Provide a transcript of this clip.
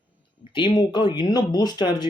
திமுக இன்னும் boost energy.